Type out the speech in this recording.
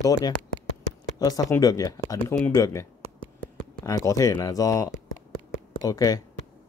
Tốt nhé. Ơ, sao không được nhỉ? Ấn không được nhỉ? À, có thể là do, ok.